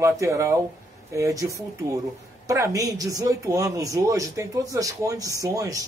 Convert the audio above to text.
Lateral de futuro. Para mim, 18 anos hoje, tem todas as condições.